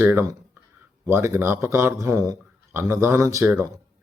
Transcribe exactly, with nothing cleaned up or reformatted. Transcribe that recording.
చేయడం, వారి జ్ఞాపకార్థం అన్నదానం చేయడం.